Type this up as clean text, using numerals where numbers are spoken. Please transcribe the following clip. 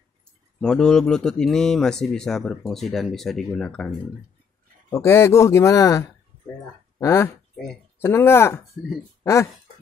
Modul Bluetooth ini masih bisa berfungsi dan bisa digunakan. Oke, Guh, gimana? Hah? Oke. Seneng nggak? Hah?